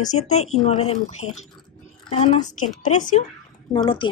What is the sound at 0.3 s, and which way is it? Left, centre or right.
A woman's voice, left.